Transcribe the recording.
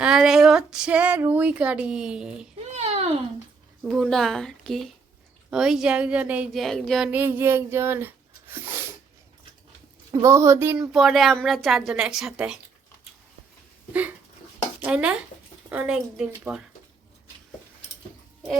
আর এই হচ্ছে রুই কারি ভুনা কি। ওই যে একজন, এই যে একজন, এই যে একজন। বহুদিন পরে আমরা চারজন একসাথে, তাই না? অনেক দিন পর।